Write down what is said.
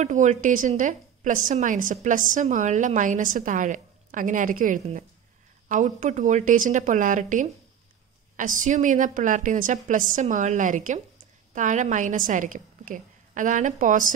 വോൾട്ടേജിന്റെ plus minus, plus മുകളിൽ minus താഴെ, അങ്ങനെ ആയിരിക്കും എഴുതുന്നത്. ഔട്ട്പുട്ട് വോൾട്ടേജിന്റെ പൊളാരിറ്റിയും അസ്യൂം ചെയ്യുന്ന പൊളാരിറ്റി എന്ന് വെച്ചാൽ പ്ലസ് മുകളിലായിരിക്കും, താഴെ മൈനസ് ആയിരിക്കും. ഓക്കെ, അതാണ്.